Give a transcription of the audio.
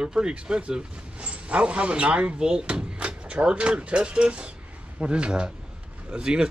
They're pretty expensive. I don't have a 9-volt charger to test this. What is that? A Zenith.